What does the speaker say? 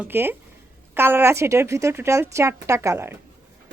ওকে, colour আছে এটার ভিতর টোটাল 4টা কালার।